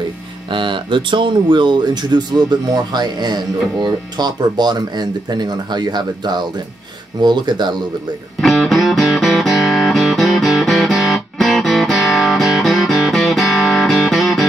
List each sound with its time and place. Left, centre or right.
0.5 s speech: right
8.4 s music: centre